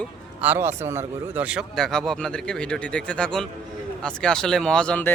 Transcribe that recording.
আরও আছে ওনার গরু। দর্শক, দেখাবো আপনাদেরকে, ভিডিওটি দেখতে থাকুন। আজকে আসলে মহাজনদের।